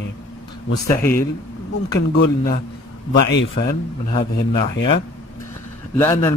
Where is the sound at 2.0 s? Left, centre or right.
Left.